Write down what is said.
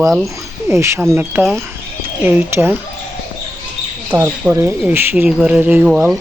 ওয়াল, এই সামনেরটা এইটা, তারপরে এই সিঁড়িঘরের এই ওয়াল।